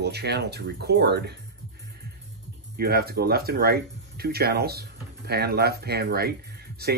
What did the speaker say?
Channel to record, you have to go left and right, two channels, pan left, pan right. Same.